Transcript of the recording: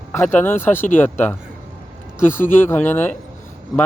하다는 사실이었다. 그 수기에 관련해.